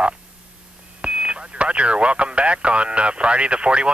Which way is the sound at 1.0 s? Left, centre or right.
Right.